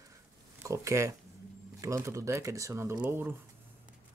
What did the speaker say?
Qualquer planta do deck, adicionando louro.